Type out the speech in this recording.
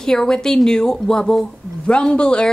Here with the new Wubble Rumbler.